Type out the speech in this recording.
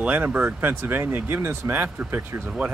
Landenberg, Pennsylvania, giving us some after pictures of what